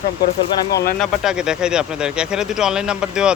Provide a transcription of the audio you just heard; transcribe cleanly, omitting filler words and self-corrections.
করে ফেলবেন। আমি অনলাইন নাম্বারটা আগে দেখাই দিই আপনাদেরকে। এখানে দুটো অনলাইন নাম্বার দেওয়া।